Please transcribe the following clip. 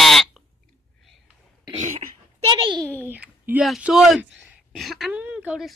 Daddy! Yes, son. I'm gonna go to